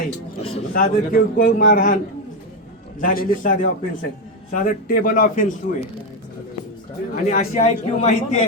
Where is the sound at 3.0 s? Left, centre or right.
Left.